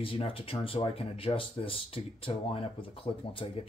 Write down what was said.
Easy enough to turn so I can adjust this to line up with the clip once I get